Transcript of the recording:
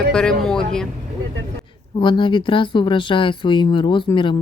Перемоги. Вона відразу вражає своїми розмірами.